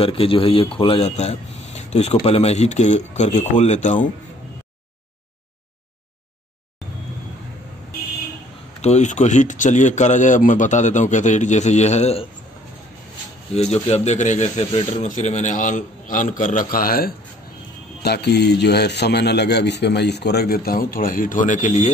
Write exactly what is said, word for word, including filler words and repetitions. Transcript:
करके जो है ये खोला जाता है। तो इसको पहले मैं हीट के करके खोल लेता हूँ। तो इसको हीट चलिए करा जाए। अब मैं बता देता हूँ कैसे हीट। जैसे ये है, ये जो कि आप देख रहे हैं कि सेपरेटर मशीन मैंने ऑन ऑन कर रखा है ताकि जो है समय न लगे। अब इस पर मैं इसको रख देता हूँ थोड़ा हीट होने के लिए।